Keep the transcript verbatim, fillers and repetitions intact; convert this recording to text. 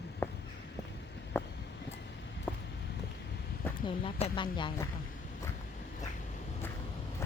เดินลัดไปบ้านยายแล้วค่ะ